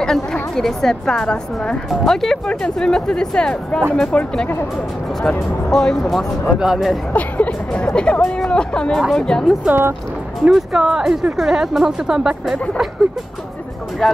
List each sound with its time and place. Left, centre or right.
0.0 s speech: centre
5.7 s speech: centre
7.2 s speech: centre
9.7 s speech: right
10.5 s speech: centre
14.0 s speech: centre